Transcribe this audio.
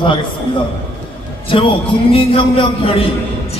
하겠습니다. 제목 국민혁명 결의.